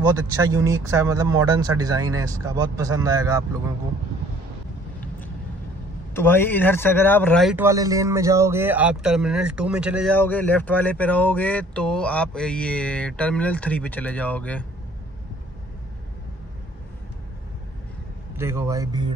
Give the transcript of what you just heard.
बहुत अच्छा यूनिक सा, मतलब मॉडर्न सा डिज़ाइन है इसका, बहुत पसंद आएगा आप लोगों को। तो भाई इधर से अगर आप राइट वाले लेन में जाओगे आप टर्मिनल 2 में चले जाओगे, लेफ़्ट वाले पे रहोगे तो आप ये टर्मिनल 3 पे चले जाओगे। देखो भाई भीड़।